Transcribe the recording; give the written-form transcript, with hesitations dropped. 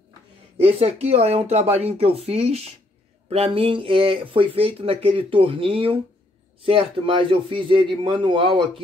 Esse aqui, ó, é um trabalhinho que eu fiz. Pra mim, foi feito naquele torninho, certo? Mas eu fiz ele manual aqui.